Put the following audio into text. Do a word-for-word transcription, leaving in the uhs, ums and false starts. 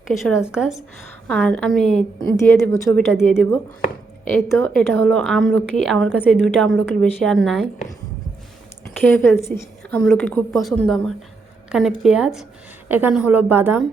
কেশরাজ গাছ। আর আমি দিয়ে দেবো, ছবিটা দিয়ে দেবো। এই তো এটা হলো আমলকি। আমার কাছে এই দুইটা আমলকির বেশি আর নাই, খেয়ে ফেলছি। আমলকি খুব পছন্দ আমার। এখানে পেঁয়াজ, এখানে হলো বাদাম।